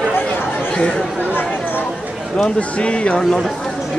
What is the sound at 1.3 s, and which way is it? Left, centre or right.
Speech, left.